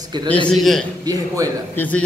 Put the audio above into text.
Que trata de decir vieja escuela. ¿Quién sigue?